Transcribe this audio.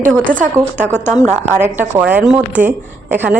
এটা হতে থাকুক, তারপর আমরা আর একটা কড়াইয়ের মধ্যে এখানে।